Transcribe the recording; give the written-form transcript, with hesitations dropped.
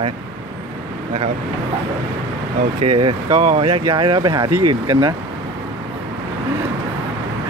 นะครับ โอเค ก็แยกย้ายแล้วไปหาที่อื่นกันนะ